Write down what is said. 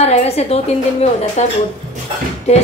है वैसे 2-3 दिन में हो जाता है बहुत।